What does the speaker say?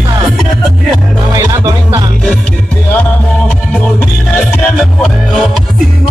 Está bailando ahorita. Que te amo, no olvides que me muero.